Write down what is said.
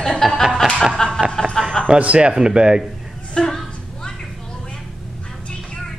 That's half in the bag. Sounds wonderful, Wimp. I'll take your